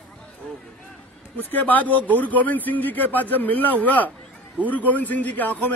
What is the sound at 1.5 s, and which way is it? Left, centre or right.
A man's voice, left.